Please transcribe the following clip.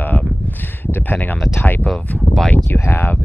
Depending on the type of bike you have.